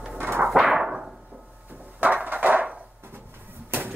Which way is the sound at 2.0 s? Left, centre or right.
Right.